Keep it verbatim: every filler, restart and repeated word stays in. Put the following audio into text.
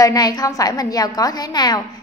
Đời này không phải mình giàu có thế nào.